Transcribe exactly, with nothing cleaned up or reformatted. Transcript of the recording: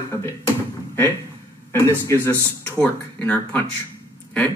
A bit, okay? And this gives us torque in our punch, okay?